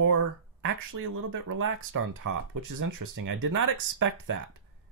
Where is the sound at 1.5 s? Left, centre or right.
Right.